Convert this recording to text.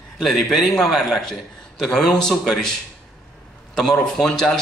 એટલે રિપેરિંગમાં વાર લાગશે. તો હવે હું શું કરીશ? તમારો ફોન ચાલશે?